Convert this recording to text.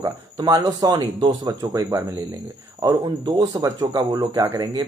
का, तो मान लो 100 नहीं 200 बच्चों को एक बार में ले लेंगे, और उन 200 बच्चों का वो लोग क्या करेंगे?